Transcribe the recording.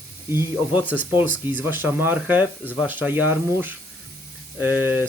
I owoce z Polski, zwłaszcza marchew, zwłaszcza jarmuż.